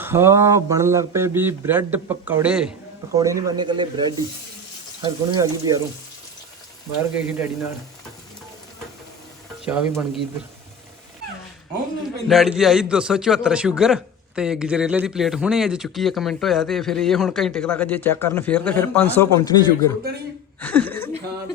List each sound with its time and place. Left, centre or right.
0.0 s speech: centre
7.0 s speech: centre
9.6 s a man's voice: centre
12.3 s a man's voice: centre